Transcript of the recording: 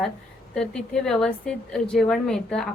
तर तिथे व्यवस्थित जेवण मिळतं.